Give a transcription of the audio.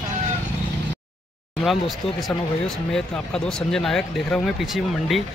राम राम दोस्तों, किसानों भाइयों समेत आपका दोस्त संजय नायक देख रहा हूँ मैं पीछे में मंडी।